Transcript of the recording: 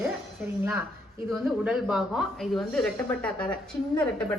சரிங்களா? இது வந்து உடல் பாகம். இது வந்து ரெட்டப்பட்டா கரை, சின்ன ரெட்டப்பட்டா.